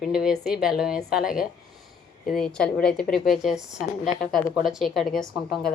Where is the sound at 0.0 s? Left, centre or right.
Centre.